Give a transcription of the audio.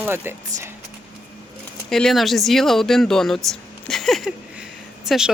Молодець. Елена вже з'їла один донуц. Це що?